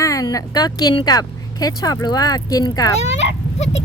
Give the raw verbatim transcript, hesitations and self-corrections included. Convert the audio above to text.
ก็กินกับ ketchup หรือว่ากินกับ We want to put the